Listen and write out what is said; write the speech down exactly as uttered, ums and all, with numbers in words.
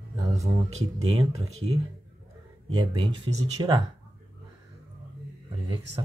Elas vão aqui dentro aqui e é bem difícil de tirar. Pode ver que essa